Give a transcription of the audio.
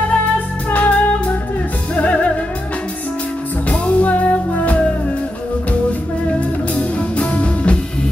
Us from a distance as the whole wide world goes round.